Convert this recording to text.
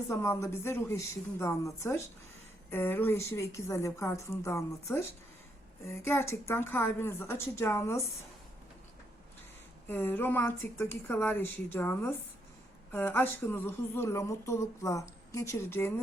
Zamanda bize ruh eşini de anlatır. Ruh eşi ve ikiz alev kartını da anlatır. Gerçekten kalbinizi açacağınız, romantik dakikalar yaşayacağınız, aşkınızı huzurla, mutlulukla geçireceğiniz.